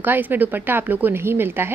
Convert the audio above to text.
का। इसमें दुपट्टा आप लोग को नहीं मिलता है।